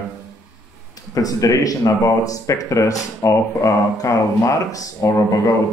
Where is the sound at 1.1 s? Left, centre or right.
Left.